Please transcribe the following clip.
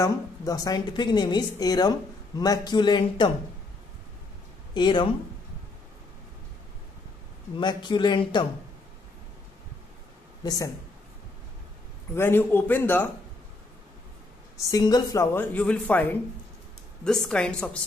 The scientific name is Arum maculatum. Arum maculatum. Listen, when you open the single flower, you will find this kinds of